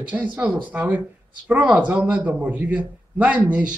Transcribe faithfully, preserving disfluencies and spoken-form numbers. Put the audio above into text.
Bezpieczeństwa zostały sprowadzone do możliwie najmniejszych.